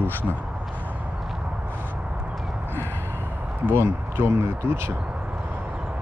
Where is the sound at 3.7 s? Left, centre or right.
Right.